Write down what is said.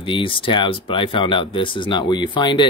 These tabs, but I found out this is not where you find it.